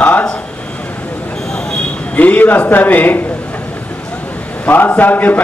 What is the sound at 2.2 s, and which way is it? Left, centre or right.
A man's voice, left.